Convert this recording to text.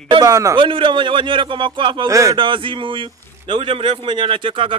Bana. Wewe ni ule mwenye wanywele kwa makwapa, ule dawazimu huyu. Na ule mrefu mwenye anachekaga.